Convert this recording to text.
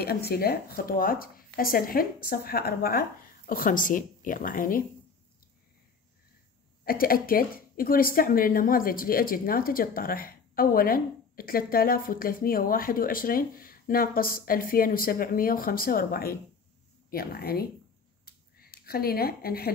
أمثلة خطوات. هسه نحل صفحة 54. يلا عيني أتأكد. يقول استعمل النماذج لأجد ناتج الطرح. أولا 3321 ناقص 2745. يلا عيني خلينا نحل.